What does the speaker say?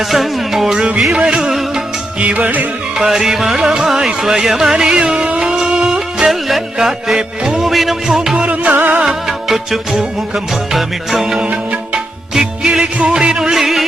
രസം ഒഴുകി വരൂ, ഇവളിൽ പരിമളമായി സ്വയമലിയൂ. ചെല്ലക്കാറ്റെ പൂവിനും പൂങ്കുരുന്ന കൊച്ചു പൂമുഖം മുത്തമിട്ടും കിക്കിളിക്കൂടിനുള്ളിൽ.